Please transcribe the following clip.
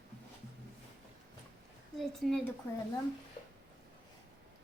Zeytinleri de koyalım.